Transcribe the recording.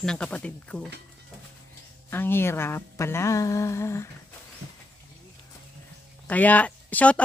Ng kapatid ko. Ang hirap pala. Kaya, shout